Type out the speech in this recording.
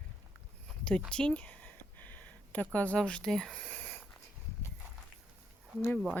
Тут тінь така завжди. Не бачу.